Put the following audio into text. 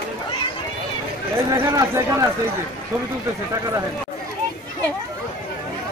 এই এখানে আছে, এখানে আছে, এই যে ছবি তুলতেছে, টাকা রাখেন।